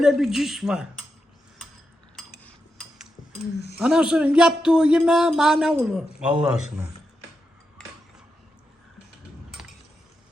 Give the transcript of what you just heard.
Bir cis var. Anasının yaptığı yemeğe mana olur. Allah aşkına.